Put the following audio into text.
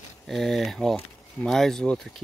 É, ó, mais outro aqui.